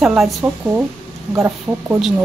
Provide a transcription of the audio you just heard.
Celular desfocou, agora focou de novo.